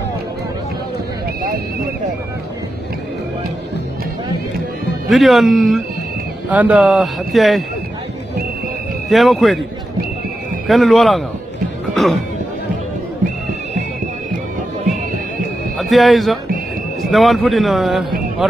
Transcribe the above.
Gideon and Athiɛɛi. Athiɛɛi Makuëëdït. Kënë Luɔl Aŋau. Athiɛɛi is the one put in.